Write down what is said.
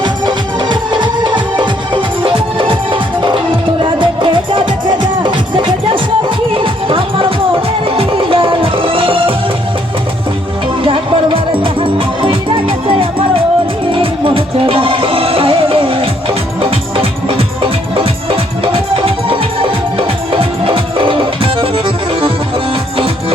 তোরা দেখে যা, দেখে যা, দেখে যা সখী, আমার মনের কি জ্বালা। যা করবার তাহা কইরা গেছে আমার ওলি মন চোরা। হায় রে।